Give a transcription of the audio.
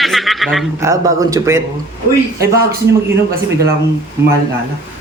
Bagong gupit. Ah, bagong chupit. Oo. Uy! Ay, baka gusto niyo mag-inom kasi may dala akong mahaling alak.